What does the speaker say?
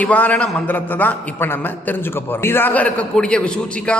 நிவாரண மந்திரத்தை தான் இப்ப நம்ம தெரிஞ்சுக்க போறோம். இதாக இருக்கக்கூடிய விசூச்சிகா